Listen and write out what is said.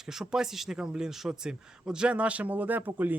Що пасічникам, блін, що цим. Отже, наше молоде покоління.